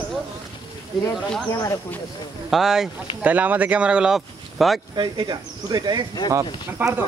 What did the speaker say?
High, তাহলে আমাদের ক্যামেরাগুলো of. এটা শুধু এটা অফ।